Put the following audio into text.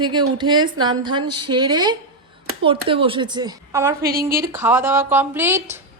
থেকে উঠে স্নান ধান সেরে পড়তে বসেছে। আমার ফিরিঙ্গির খাওয়া দাওয়া কমপ্লিট।